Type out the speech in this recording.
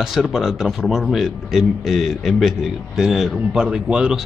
Hacer para transformarme en vez de tener un par de cuadros.